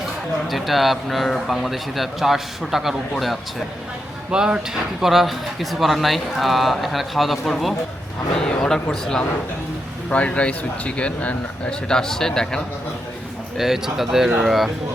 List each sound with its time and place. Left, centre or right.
0.5 s speech: centre
13.6 s speech: centre